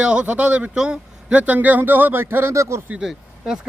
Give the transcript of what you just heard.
اوہ ستا دے وچوں۔ جے چنگے ہوندے ہوئے بیٹھے رہندے کرسی تے۔ اس۔